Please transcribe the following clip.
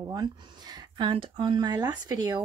One. And on my last video